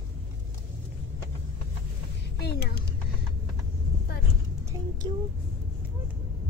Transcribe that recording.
এই নাও, thank you.